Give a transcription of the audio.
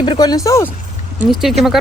Прикольний соус, не стільки макарони.